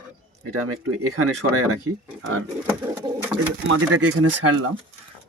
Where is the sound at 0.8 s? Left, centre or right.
Right.